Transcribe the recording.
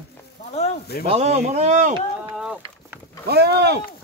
Balão! Balão, Maranhão! Maranhão!